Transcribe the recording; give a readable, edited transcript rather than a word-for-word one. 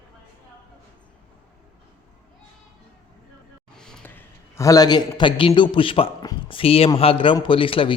అలాగే తగ్గిండు పుష్ప, సీఎం ఆగ్రహం, పోలీసుల.